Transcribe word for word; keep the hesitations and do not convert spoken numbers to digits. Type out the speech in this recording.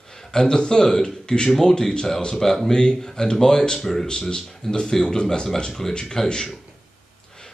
And the third gives you more details about me and my experiences in the field of mathematical education.